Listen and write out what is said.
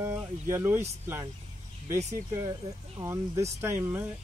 Yellowish plant. Basic on this time.